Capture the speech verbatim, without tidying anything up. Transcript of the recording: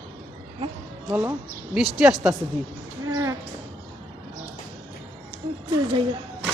বলো, বৃষ্টি আসতেছে দি। হ্যাঁ। জায়গা।